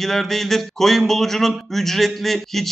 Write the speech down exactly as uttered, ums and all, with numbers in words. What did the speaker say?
Bilgiler değildir. Coin bulucunun ücretli hiç